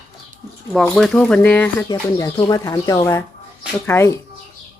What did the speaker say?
บอกเบอร์โทรเพิ่นแหน่ถ้าเทียเพิ่นอยากโทรมาถามเจ้าว่าเขาขาย